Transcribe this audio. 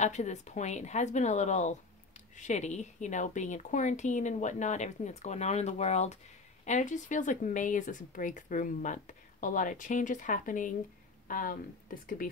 Up to this point has been a little shitty, you know, being in quarantine and whatnot, everything that's going on in the world. And it just feels like May is this breakthrough month. A lot of changes happening. This could be